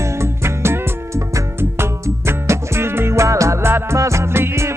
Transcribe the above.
Excuse me while I light my spliff.